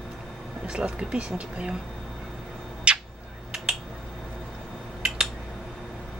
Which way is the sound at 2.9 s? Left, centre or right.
Right.